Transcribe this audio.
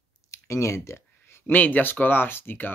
E niente, media scolastica.